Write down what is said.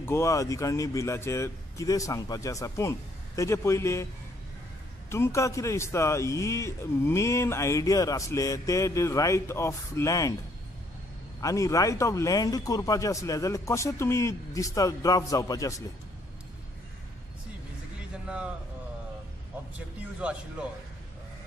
गोवा अधिकारणी बिलाचेर कितें सांगपाचें आसा, पूण तेजे पयलीं तुमकां कितें दिसता, ही मेन आयडिया आसले ते right of land आनी right of land करपाचें आसलें जाल्यार कशें तुमी दिसता ड्राफ्ट जावपाचें आसलें? सी, बेसिकली जेन्ना ऑब्जेक्टीव जो आशिल्लो.